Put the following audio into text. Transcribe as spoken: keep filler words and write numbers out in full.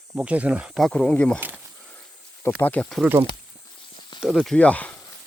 목장에서는 밖으로 옮기면 또 밖에 풀을 좀 뜯어줘야.